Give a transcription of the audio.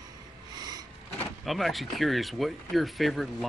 I'm actually curious what your favorite